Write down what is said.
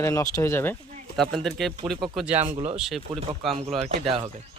নষ্ট হয়ে যাবে। তো আপনাদেরকে পরিপক্ক যে আমগুলো, সেই পরিপক্ক আমগুলো আর কি দেওয়া হবে।